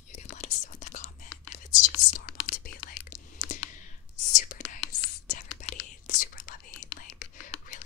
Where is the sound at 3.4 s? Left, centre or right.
Left.